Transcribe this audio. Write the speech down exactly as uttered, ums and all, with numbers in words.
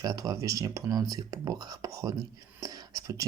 Światła wiecznie płonących po bokach pochodni. Z.